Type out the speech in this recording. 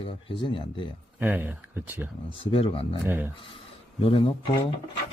회전이 안 돼요. 예, 예. 그렇지요. 스베로가 안 나요. 예, 예. 요래 놓고.